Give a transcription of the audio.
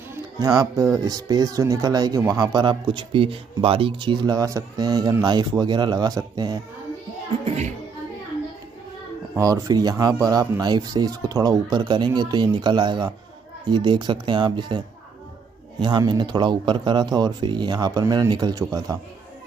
यहाँ आप स्पेस जो निकल आएगी वहाँ पर आप कुछ भी बारीक चीज़ लगा सकते हैं या नाइफ़ वगैरह लगा सकते हैं। और फिर यहाँ पर आप नाइफ़ से इसको थोड़ा ऊपर करेंगे तो ये निकल आएगा। ये देख सकते हैं आप, जैसे यहाँ मैंने थोड़ा ऊपर करा था और फिर ये यहाँ पर मेरा निकल चुका था।